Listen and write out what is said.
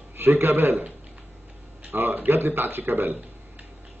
شيكابالا. جات لي بتاعت شيكابالا.